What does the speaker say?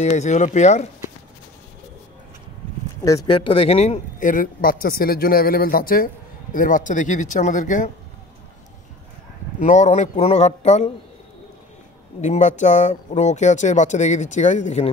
এই হলো pair. Guys পেয়ারটা দেখে নিন, এর বাচ্চা সেলের জন্য অ্যাভেলেবেল আছে। এদের বাচ্চা দেখিয়ে দিচ্ছি আপনাদেরকে। নর অনেক পুরনো ঘাটটাল, ডিম বাচ্চা পুরো ওকে আছে। এর বাচ্চা দেখিয়ে দিচ্ছি গাইস, দেখে নিন।